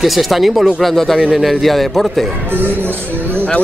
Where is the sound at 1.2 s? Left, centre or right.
Centre.